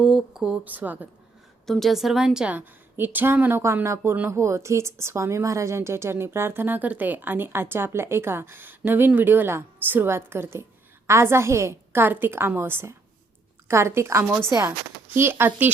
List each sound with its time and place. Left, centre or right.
0.0 s a sound: centre
0.6 s speech: right
1.6 s a woman's voice: centre
2.9 s speech: right
3.8 s a woman's voice: right